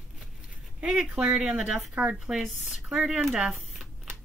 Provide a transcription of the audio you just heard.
Can I get clarity on the death card, please? Clarity on death.